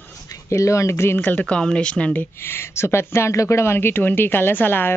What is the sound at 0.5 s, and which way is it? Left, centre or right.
Speech, left.